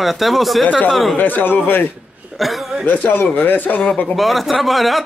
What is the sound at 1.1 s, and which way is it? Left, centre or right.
Speech, left.